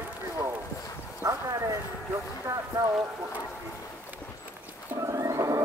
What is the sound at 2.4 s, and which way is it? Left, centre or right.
Boat, right.